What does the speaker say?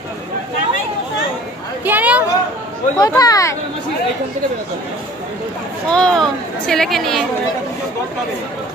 কেন, কোথায়? ও ছেলেকে নিয়ে।